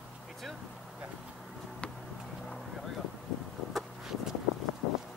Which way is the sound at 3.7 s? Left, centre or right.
Centre.